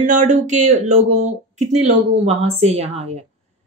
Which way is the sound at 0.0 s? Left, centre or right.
Right.